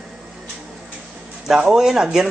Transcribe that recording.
Dao eh, nagyan.